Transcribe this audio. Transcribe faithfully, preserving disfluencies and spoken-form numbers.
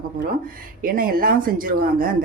போகிறோம். ஏன்னா எல்லாம் செஞ்சுருவாங்க. அந்த.